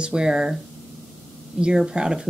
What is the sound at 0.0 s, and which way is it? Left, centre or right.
Speech, centre.